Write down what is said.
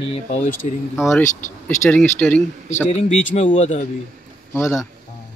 नहीं है, power steering. और स्टीयरिंग बीच में हुआ था अभी। हुआ था। हाँ।